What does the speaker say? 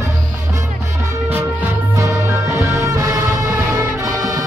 (no speech)